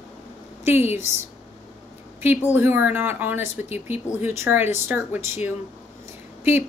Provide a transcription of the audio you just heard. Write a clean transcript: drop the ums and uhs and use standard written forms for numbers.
Thieves. People who are not honest with you. People who try to start with you.